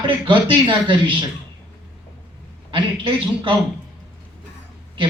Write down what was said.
આપણે ગતિ ન કરી શકીએ. અને એટલે જ હું કહું કે